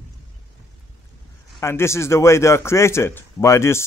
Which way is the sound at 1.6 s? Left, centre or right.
Left.